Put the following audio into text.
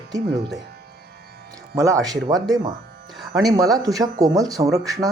मिळू दे. मला आशीर्वाद दे मा, आणि मला तुझ्या कोमल संरक्षणा.